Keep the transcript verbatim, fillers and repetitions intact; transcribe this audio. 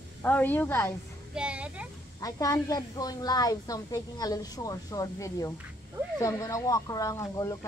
How are you guys? Good. I can't get going live, so I'm taking a little short, short video. So I'm gonna walk around and go look.